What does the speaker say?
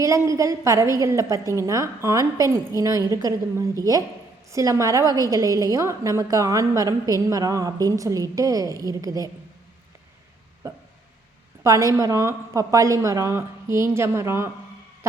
விலங்குகள் பறவைகளில் பார்த்திங்கன்னா ஆண் பெண் இனம் இருக்கிறது மாதிரியே சில மர வகைகளிலையும் நமக்கு ஆண் மரம் பெண் மரம் அப்படின்னு சொல்லிட்டு இருக்குது. பனை மரம், பப்பாளி மரம், ஈஞ்ச மரம்.